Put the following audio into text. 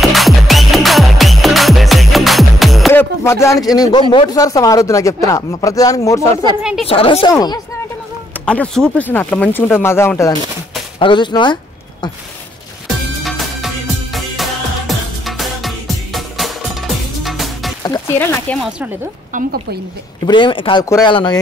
ప్రతిదానికి నేను మోటు సరసం ఆడొద్దు, నాకు చెప్తున్నా. ప్రతిదానికి మోటు సరసం సరసం అంటే చూపిస్తున్నా, అట్లా మంచిగా ఉంటుంది, మజా ఉంటుంది అని. అక్కడ చూసినావా? చీరలు నాకేం అవసరం లేదు, అమ్ముకపోయింది. ఇప్పుడు ఏం కాదు, కూరగాయలు అన్నావు.